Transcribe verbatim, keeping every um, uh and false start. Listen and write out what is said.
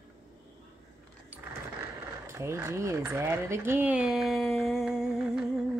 K G is at it again.